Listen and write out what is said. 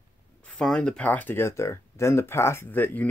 Find the path to get there. Then the path that you